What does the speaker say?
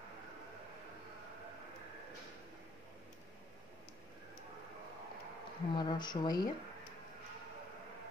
همرر شوية.